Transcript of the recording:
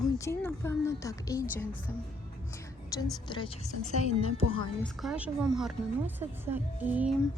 Гуді, напевно, так, і джинси. Джинси, до речі, в Сенсеї непогані, скажу вам, гарно носяться і.